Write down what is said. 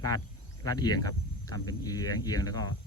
ลาดเอียงครับทำเป็นเอียงเอียงแล้วก็